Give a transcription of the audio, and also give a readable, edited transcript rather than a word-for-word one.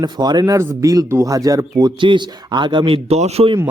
Foreigners বিল 2025 আগামী 10ই।